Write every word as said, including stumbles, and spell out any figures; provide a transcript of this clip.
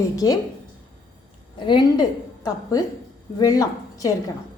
ഇതിലേക്ക് രണ്ട് കപ്പ് വെള്ളം ചേർക്കണം.